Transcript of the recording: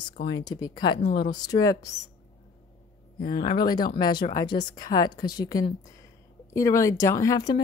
Going to be cutting little strips, and I really don't measure, I just cut, because you really don't have to